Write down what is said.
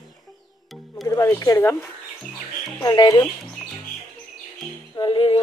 നമുക്കിത് പതുക്കെ എടുക്കാം. രണ്ടായിരം നല്ല രീതിയിൽ.